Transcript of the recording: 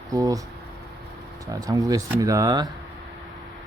9. 자, 잠그겠습니다.